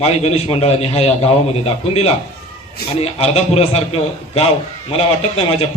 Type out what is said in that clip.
माळी गणेश मंडळाने हा या गावामध्ये दाखवून दिला. आणि अर्धापुरासारखं गाव मला वाटत नाही माझ्या.